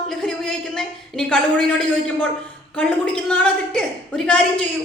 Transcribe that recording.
ലഹരി ഉപയോഗിക്കുന്നത്? ഇനി കള്ളുകുടിനോട് ചോദിക്കുമ്പോൾ കള്ളു കുടിക്കുന്നതാണോ തെറ്റ്? ഒരു കാര്യം ചെയ്യൂ,